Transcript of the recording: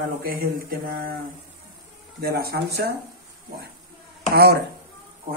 Lo que es el tema de la salsa. Bueno, ahora.